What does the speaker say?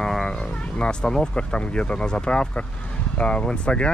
на остановках, там где-то на заправках, в Инстаграме.